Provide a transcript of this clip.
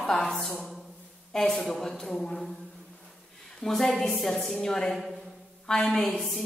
Apparso. Esodo 4:1. Mosè disse al Signore: Ahimè,